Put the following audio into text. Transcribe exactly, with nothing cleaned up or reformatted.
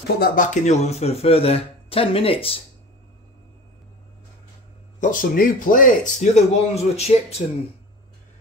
Put that back in the oven for a further ten minutes. Got some new plates. The other ones were chipped and